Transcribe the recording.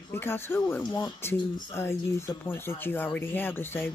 Because who would want to use the points that you already have to save